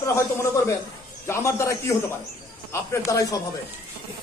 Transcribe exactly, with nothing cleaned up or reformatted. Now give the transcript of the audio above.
আপনারা হয়তো মনে করবেন যে আমার দ্বারা কি হতে পারে, আপনার দ্বারাই সব হবে।